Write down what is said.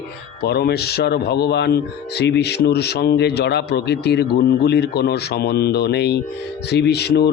পরমেশ্বর ভগবান শ্রীবিষ্ণুর সঙ্গে জড়া প্রকৃতির গুণগুলির কোনো সম্বন্ধ নেই। শ্রীবিষ্ণুর।